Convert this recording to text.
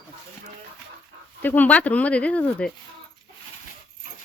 ते कोण बाथरूम मध्ये दिसत होते.